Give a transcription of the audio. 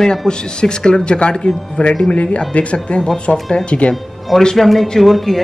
आपको 6 colour jacquard की variety मिलेगी, आप देख सकते हैं बहुत सॉफ्ट है। ठीक है। और इसमें हमने एक चीज और की है।